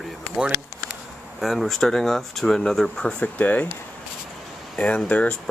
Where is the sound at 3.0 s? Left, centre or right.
Left.